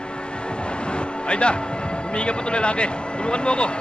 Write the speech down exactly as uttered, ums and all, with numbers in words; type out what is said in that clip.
Aida, humihinga pa ito lalaki. Tulungan mo ako.